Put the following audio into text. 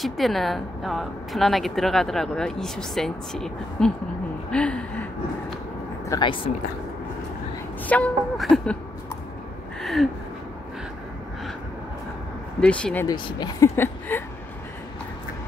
10대는 편안하게 들어가더라고요. 20cm 들어가 있습니다. 숑! 늘씬해, 늘씬해.